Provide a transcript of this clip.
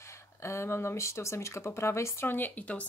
Mam na myśli tą samiczkę po prawej stronie i tą